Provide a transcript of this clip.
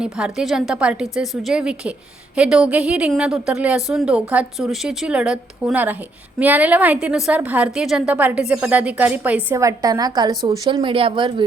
भारतीय जनता पार्टीचे सुजय विखे हे दोघेही रिंगणात उतरले असून दोघात चुरशीची लढत होणार आहे. मिळालेल्या माहितीनुसार भारतीय जनता पार्टीचे पदाधिकारी पैसे वाटताना काल सोशल मीडियावर.